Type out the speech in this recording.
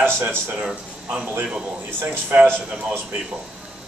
Assets that are unbelievable. He thinks faster than most people.